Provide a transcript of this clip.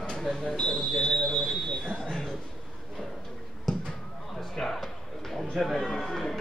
Hezká. Dobře, Hezká.